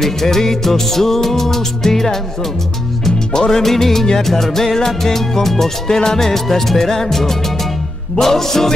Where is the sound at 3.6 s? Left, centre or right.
Centre.